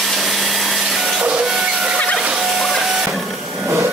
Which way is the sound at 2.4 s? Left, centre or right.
Centre.